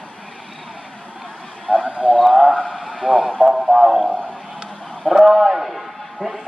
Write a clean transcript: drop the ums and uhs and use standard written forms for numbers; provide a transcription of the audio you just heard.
หันหัว โยกเบาๆ 110